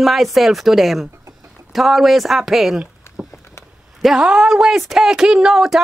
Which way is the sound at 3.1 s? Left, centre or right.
Left.